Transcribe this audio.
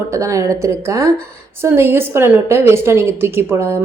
நோட்டை தான் நான் எடுத்திருக்கேன். ஸோ இந்த யூஸ் பண்ண நோட்டை வேஸ்ட்டாக நீங்கள் தூக்கி போடாம.